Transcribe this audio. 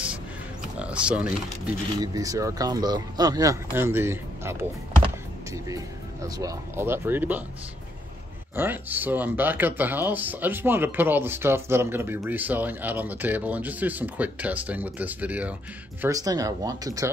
Sony DVD VCR combo. Oh yeah, and the Apple TV as well. All that for 80 bucks. All right, so I'm back at the house. I just wanted to put all the stuff that I'm going to be reselling out on the table and just do some quick testing with this video. First thing I want to test